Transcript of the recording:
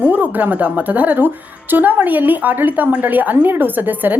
3 ಗ್ರಾಮದ ಮತದಾರರು ಚುನಾವಣೆಯಲ್ಲಿ ಆಡಳಿತ ಮಂಡಳಿಯ 12 ಸದಸ್ಯರನ್ನು.